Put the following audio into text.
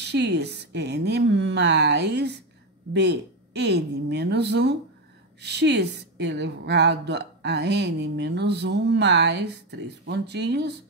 Xn mais Bn menos 1, x elevado a n menos 1 mais três pontinhos.